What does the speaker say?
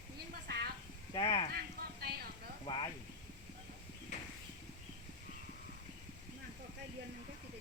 ยินภาษาว จ้า นั่งคอกไก่ออกเด้อ หวาย นั่นก็ใกล้เดือนนึงก็สิได้